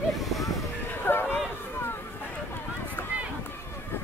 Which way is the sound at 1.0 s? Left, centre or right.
Left.